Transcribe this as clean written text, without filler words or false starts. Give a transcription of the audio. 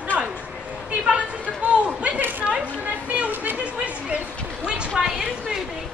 Nose. He balances the ball with his nose and then feels with his whiskers which way it is moving.